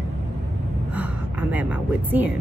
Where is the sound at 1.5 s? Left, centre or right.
Centre.